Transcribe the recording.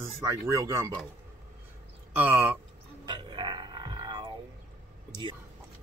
It's like real gumbo. Yeah.